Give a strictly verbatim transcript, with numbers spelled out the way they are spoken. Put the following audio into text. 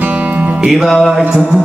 Iba bailando.